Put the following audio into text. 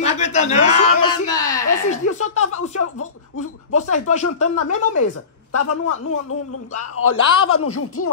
Não aguenta não, mané. Esses dias o senhor tava, vocês dois jantando na mesma mesa. Tava olhava no juntinho.